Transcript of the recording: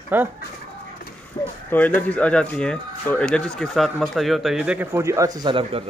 हाँ, तो एलर्जीज आ जाती हैं। तो एलर्जीज के साथ मसला ये होता है, ये देखें फौजी आज से सलाम कर रहा।